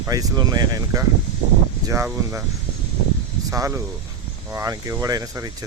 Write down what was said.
పైసలు ఉన్నాయా వెనక, జాబ్ ఉందా చాలు, వానికి ఎవడైనా సరే ఇచ్చే.